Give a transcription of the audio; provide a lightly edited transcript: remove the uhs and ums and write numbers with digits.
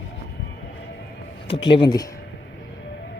तुटले पण ती.